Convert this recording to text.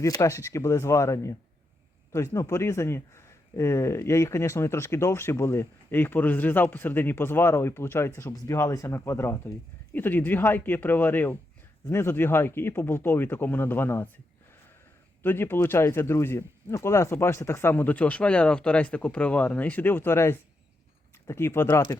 Дві пешечки були зварені. Тобто, ну, порізані. Я їх, звісно, вони трошки довші були. Я їх порозрізав посередині, позварив і виходить, щоб збігалися на квадратові. І тоді дві гайки я приварив, знизу дві гайки і по болтові такому на 12. Тоді, виходить, друзі, ну, колесо, бачите, так само до цього швеллера в торець тако приварене. І сюди в торець такий квадратик.